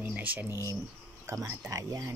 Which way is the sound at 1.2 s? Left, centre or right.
Right.